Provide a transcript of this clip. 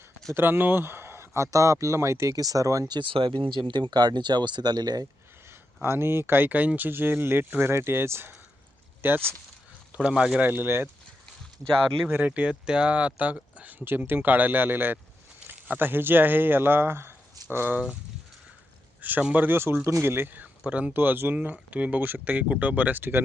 मित्रांनो, आता आपल्याला माहिती आहे की सर्वांची सोयाबीन जेमतेम काढणीच्या अवस्थेत आलेले आहे आणि काही काहींची जे लेट व्हेरायटी आहेत त्याच थोड्या मागे राहिलेल्या आहेत. ज्या अर्ली व्हेरायटी आहेत त्या आता जेमतेम काढायला आलेल्या आहेत. आता हे जे आहे याला 100 दिवस उलटून गेले, परंतु अजून तुम्ही बघू शकता की कुठं बऱ्याच ठिकाणी.